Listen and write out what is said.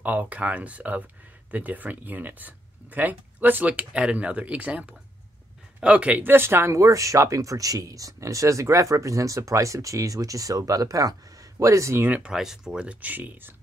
All kinds of the different units. Okay, let's look at another example. Okay, this time we're shopping for cheese, and it says the graph represents the price of cheese, which is sold by the pound. What is the unit price for the cheese?